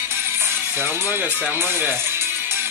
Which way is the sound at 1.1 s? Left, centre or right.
Right.